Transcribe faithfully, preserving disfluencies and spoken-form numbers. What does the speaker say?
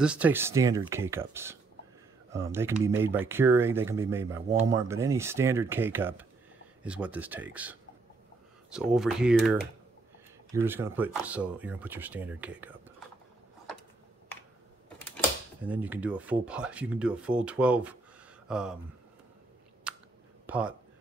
This takes standard K-Cups. Um, they can be made by Keurig, they can be made by Walmart, but any standard K-Cup is what this takes. So over here, you're just gonna put, so you're gonna put your standard K-Cup. And then you can do a full pot, you can do a full twelve um, pot.